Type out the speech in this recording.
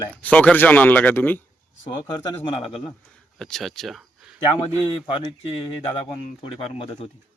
स्वखर्चानं आणला का तुम्ही? स्वखर्चानेच म्हणा लागेल ना. अच्छा. त्यामध्ये फॉरेस्टचे हे दादा पण थोडीफार मदत होती.